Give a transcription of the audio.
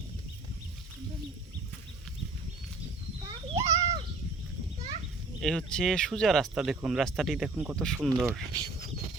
এই হচ্ছে সোজা রাস্তা, দেখুন রাস্তাটি দেখুন কত সুন্দর।